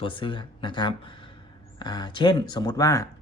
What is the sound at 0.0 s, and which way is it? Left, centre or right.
Speech, centre.